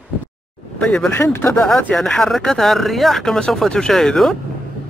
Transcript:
طيب الحين ابتدأت يعني حركتها الرياح كما سوف تشاهدون.